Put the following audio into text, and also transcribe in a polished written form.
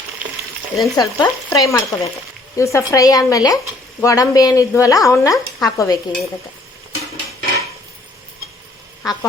ಇದನ್ನು ಸ್ವಲ್ಪ ಫ್ರೈ ಮಾಡ್ಕೋಬೇಕು. ಇವು ಸ್ವಲ್ಪ ಫ್ರೈ ಆದಮೇಲೆ ಗೋಡಂಬಿ ಏನಿದ್ವಲ್ಲ ಅವನ್ನ ಹಾಕೋಬೇಕು ಈಗ ಇದಕ್ಕೆ. ಹಾಕೊಂಡು.